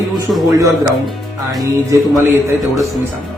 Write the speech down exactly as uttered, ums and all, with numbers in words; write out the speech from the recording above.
You should hold your ground आणि जे तुम्हाला येत आहे तेवढंच तुम्ही सांगा.